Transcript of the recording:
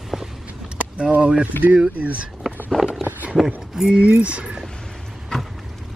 Now all we have to do is connect these.